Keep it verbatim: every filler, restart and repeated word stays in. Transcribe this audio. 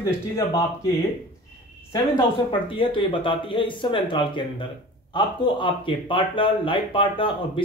दृष्टि जब आपके सेवेंथ हाउस में पड़ती है तो ये बताती है इस समय अंतराल के अंदर आपको आपके partner, life partner और।